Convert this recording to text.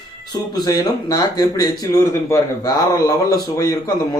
Soup செய்யணும். நாக்கு எப்படி எச்சில் ஊறுதுன்னு பாருங்க, வேற லெவல்ல சுவை இருக்கும். அந்த.